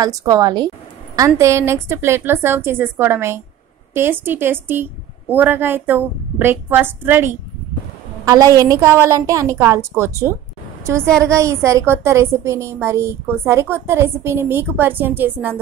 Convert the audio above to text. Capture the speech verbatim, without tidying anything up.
కాల్చుకోవాలి. అంతే, నెక్స్ట్ ప్లేట్లో సర్వ్ చేసేసుకోవడమే. Tasty tasty ఊరగాయతో breakfast ready. అలా ఎన్ని కావాలంటే అన్ని కాల్చుకోవచ్చు. చూసారుగా ఈ సరికొత్త రెసిపీని. మరి సరికొత్త రెసిపీని మీకు పరిచయం చేసినందుకు.